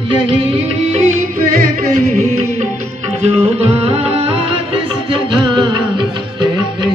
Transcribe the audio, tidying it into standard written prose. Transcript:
यहीं पे कहीं जो बात इस जगह है।